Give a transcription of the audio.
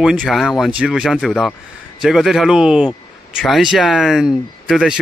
温泉往吉鲁乡走的，结果这条路全线都在修。